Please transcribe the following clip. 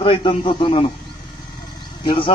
ಇದ್ದಂಥದ್ದು ನಾನು.